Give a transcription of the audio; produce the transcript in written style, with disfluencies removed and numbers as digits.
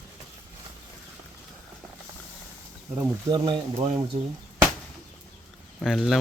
എടാ മുത്ത് പറഞ്ഞേ ബ്രോ, ഞാൻ വിളിച്ചത്. നല്ല.